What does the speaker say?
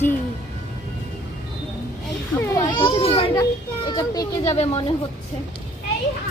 এটা পেকে যাবে মনে হচ্ছে।